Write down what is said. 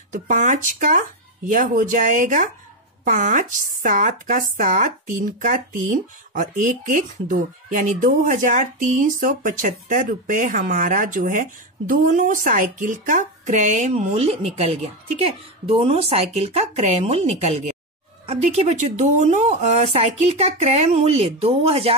तो 5 का यह हो जाएगा 5, 7 का 7, 3 का 3 और 1 1 2, यानी 2375 रुपए हमारा जो है दोनों साइकिल का क्रय मूल्य निकल गया। ठीक है, दोनों साइकिल का क्रय मूल्य निकल गया। अब देखिए बच्चों, दोनों साइकिल का क्रय मूल्य 2000।